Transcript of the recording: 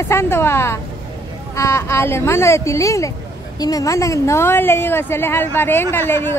Pasando al hermano de Tilín, y me mandan, no, le digo, ese es Alvarenga, le digo.